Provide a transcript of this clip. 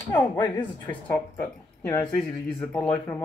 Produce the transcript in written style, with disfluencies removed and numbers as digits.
Oh wait, it is a twist top, but you know, it's easy to use the bottle opener.